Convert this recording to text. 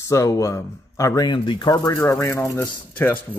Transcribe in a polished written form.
So I ran the carburetor I ran on this test.